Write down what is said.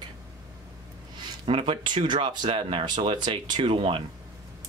I'm going to put 2 drops of that in there, so let's say 2 to 1.